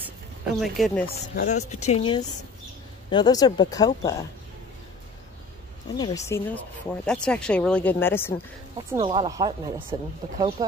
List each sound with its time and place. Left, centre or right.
0.6 s speech: centre
1.0 s speech: left
5.9 s speech: centre
8.7 s speech: centre